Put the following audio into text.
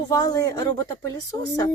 Купували робота-пилісоса.